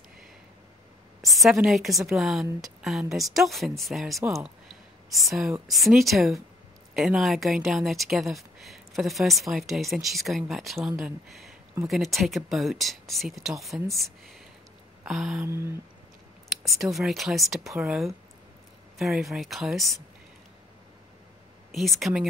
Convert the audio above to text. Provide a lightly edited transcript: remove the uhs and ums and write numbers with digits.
7 acres of land, and there's dolphins there as well. So Sunito and I are going down there together for the first 5 days, then she's going back to London. And we're going to take a boat to see the dolphins. Still very close to Puro. Very, very close. He's coming.